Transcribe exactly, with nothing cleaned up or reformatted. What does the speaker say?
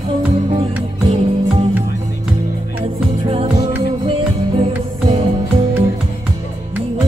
Only eighteen, had some trouble with herself. He was.